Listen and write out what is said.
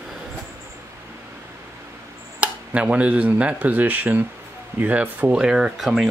Now when it is in that position, you have full air coming